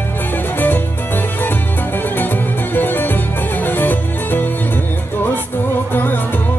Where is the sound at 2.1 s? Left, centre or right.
Left.